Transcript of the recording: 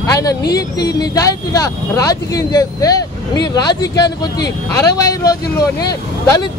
ఆయన నీతి నిజాయితీగా రాజకీయం చేస్తే మీ రాజకీయానికి వచ్చి 60 రోజుల్లోనే దళిత